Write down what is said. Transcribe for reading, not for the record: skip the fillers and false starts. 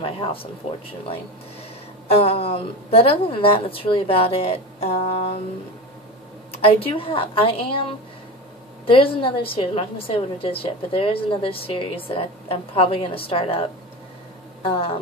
My house, unfortunately. But other than that, that's really about it. There's another series, I'm not going to say what it is yet, but there is another series that I'm probably going to start up.